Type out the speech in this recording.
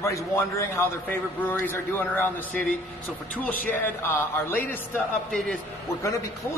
Everybody's wondering how their favorite breweries are doing around the city. So for Toolshed, our latest update is we're going to be closing.